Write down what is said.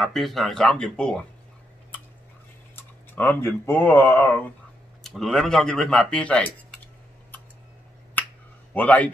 My fish, honey, because I'm getting full. I'm getting full. So let me go get rid of my fish. Once I eat